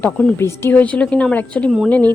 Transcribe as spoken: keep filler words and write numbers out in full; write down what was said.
তখন বৃষ্টি হয়েছিল কিনা আমার অ্যাকচুয়ালি মনে নেই।